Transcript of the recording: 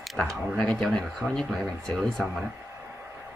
Tạo ra cái chỗ này là khó nhất là các bạn xử lý xong rồi đó.